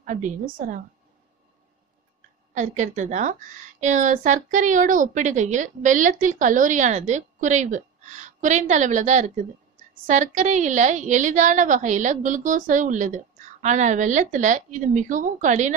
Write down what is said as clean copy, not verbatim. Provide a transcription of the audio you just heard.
அப்படின்னு சொல்றாங்க. அதுக்கடுத்ததா சர்க்கரையோடு ஒப்பிடுகையில் வெல்லத்தில் கலோரியானது குறைந்த அளவில் தான் இருக்குது. சர்க்கரையில எளிதான வகையில குளுக்கோஸ் உள்ளது. ஆனால் வெல்லத்துல இது மிகவும் கடின.